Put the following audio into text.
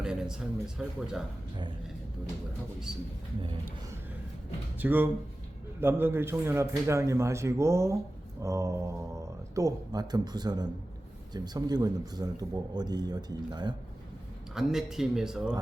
보내는 삶을 살고자 네. 노력을 하고 있습니다. 네. 지금 남선교회 총연합 회장님 하시고 또 맡은 부서는 지금 섬기고 있는 부서는 또 뭐 어디 어디 있나요? 안내팀에서.